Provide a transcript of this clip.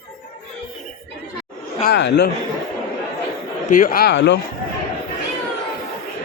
Alo. Piyu alo.